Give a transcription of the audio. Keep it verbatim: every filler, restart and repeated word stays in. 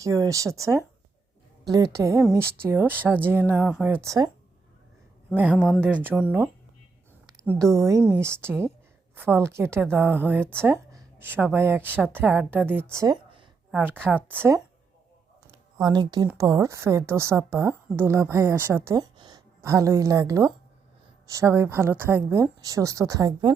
কেউ এসেছে। প্লেটে মিষ্টিও সাজিয়ে নেওয়া হয়েছে মেহমানদের জন্য। দই, মিষ্টি, ফল কেটে দেওয়া হয়েছে। সবাই একসাথে আড্ডা দিচ্ছে আর খাচ্ছে। অনেকদিন পর ফেরদৌস আপা দুলাভাই আসাতে ভালোই লাগলো। সবাই ভালো থাকবেন, সুস্থ থাকবেন।